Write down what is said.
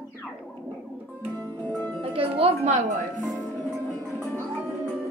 Like, I love my life.